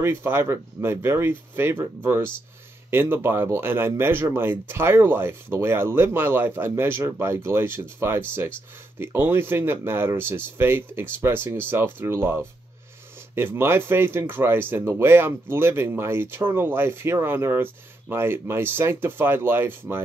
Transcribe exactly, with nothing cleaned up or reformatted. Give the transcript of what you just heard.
Favorite, my very favorite verse in the Bible, and I measure my entire life, the way I live my life, I measure by Galatians five six. The only thing that matters is faith expressing itself through love. If my faith in Christ and the way I'm living my eternal life here on earth, my, my sanctified life, my